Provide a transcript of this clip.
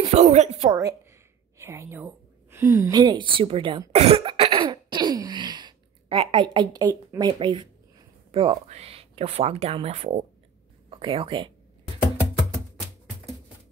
Fell right for it. Yeah, I know. It ain't super dumb. Bro, the fog down my throat. Okay.